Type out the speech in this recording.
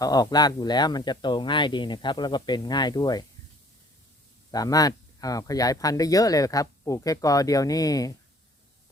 เขาออกรากอยู่แล้วมันจะโตง่ายดีนะครับ แล้วก็เป็นง่ายด้วย สามารถขยายพันธุ์ได้เยอะเลยครับ ปลูกแค่กอเดียวนี่